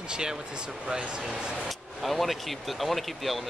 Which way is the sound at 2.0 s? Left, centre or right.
Centre.